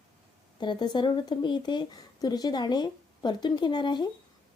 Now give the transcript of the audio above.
तर आता सर्वप्रथम मी इथे तुरीचे दाणे परतून घेणार आहे.